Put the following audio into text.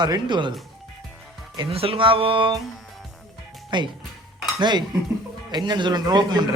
ரெண்டு வந்தது. என்னன்னு சொல்லுங்க ஆவோம். நெய் நெய் என்னன்னு சொல்லுங்க. ஓப்பன் பண்ணுறேன்.